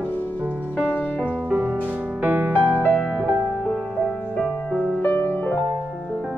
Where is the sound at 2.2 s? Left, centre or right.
Right.